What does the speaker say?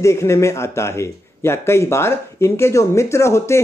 देखने में आता है, या कई बार इनके जो मित्र होते।